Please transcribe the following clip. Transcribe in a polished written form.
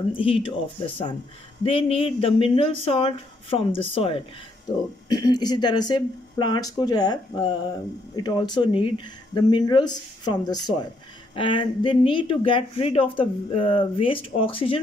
Heat of the sun. They need the mineral salt from the soil. तो इसी तरह से plants को जो है, it also need the minerals from the soil, and they need to get rid of the waste oxygen.